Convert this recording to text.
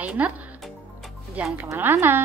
Liner. Jangan kemana-mana.